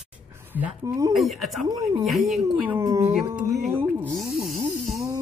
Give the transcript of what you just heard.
ꯏꯂꯥ, ꯑꯩ ꯑꯆꯥꯄꯣꯠ ꯂꯩꯕꯤꯒꯦ, ꯍꯌꯦꯡ ꯀꯣꯏꯕ ꯄꯨꯕꯤꯒꯦꯕ, ꯇꯨꯃꯤꯟ ꯂꯩꯌꯣ꯫